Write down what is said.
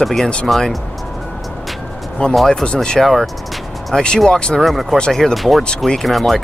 Up against mine when my wife was in the shower. She walks in the room, and of course I hear the board squeak, and I'm like,